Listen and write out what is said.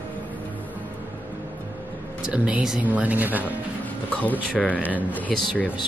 It's amazing learning about the culture and the history of